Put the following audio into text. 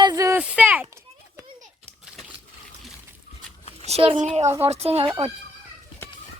Set. കുറച്ച്.